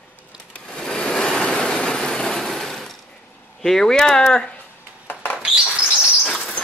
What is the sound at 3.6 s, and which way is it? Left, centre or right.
Speech, centre.